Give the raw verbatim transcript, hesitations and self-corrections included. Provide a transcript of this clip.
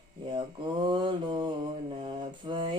Yaquluna.